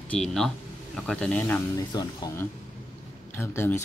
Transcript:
จีนเนาะแล้วก็จะแนะนำในส่วนของ เพิ่มเติมใน